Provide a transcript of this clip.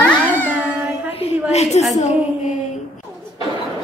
Bye bye. Happy Diwali again.